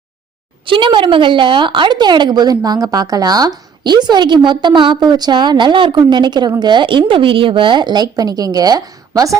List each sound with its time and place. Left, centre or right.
0.6 s a woman's voice: right
6.0 s a woman's voice: right